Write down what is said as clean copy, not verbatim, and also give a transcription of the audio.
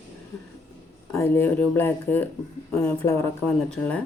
അതിൽ ഒരു ബ്ലാക്ക് ഫ്ലവറൊക്കെ വന്നിട്ടുള്ള.